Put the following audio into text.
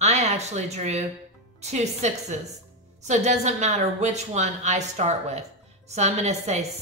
I actually drew 2 sixes. So it doesn't matter which one I start with. So I'm going to say